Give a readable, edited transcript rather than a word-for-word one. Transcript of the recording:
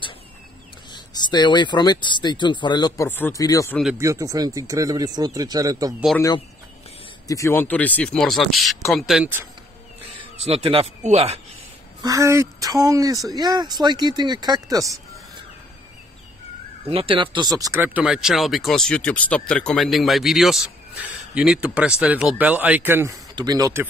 Stay away from it. Stay tuned for a lot more fruit videos from the beautiful and incredibly fruit-rich island of Borneo. If you want to receive more such content, it's not enough. Ooh, my tongue is, yeah, it's like eating a cactus. Not enough to subscribe to my channel because YouTube stopped recommending my videos. You need to press the little bell icon to be notified.